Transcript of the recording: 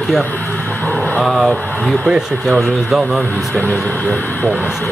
А UPшник я уже издал на английском языке полностью.